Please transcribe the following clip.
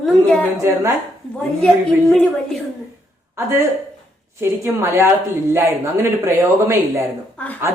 ഒന്നും ചേർന്നാൽ വലിയ ഇമ്മിണി വലിയ ഒന്ന്. അത് ശരിക്കും മലയാളത്തിൽ ഇല്ലായിരുന്നു, അങ്ങനെ ഒരു പ്രയോഗമേ ഇല്ലായിരുന്നു.